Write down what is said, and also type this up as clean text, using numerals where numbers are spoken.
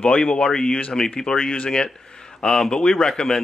Volume of water you use, how many people are using it. But we recommend